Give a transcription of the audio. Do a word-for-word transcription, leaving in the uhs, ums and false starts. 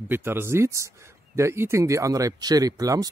Bitter seeds. They're eating the unripe cherry plums.